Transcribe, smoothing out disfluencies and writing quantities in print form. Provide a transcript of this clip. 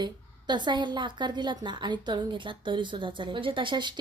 तसा ह्याला आकार दिलात ना आणि तळून घेतला तरी सुद्धा चालेल. म्हणजे तशा.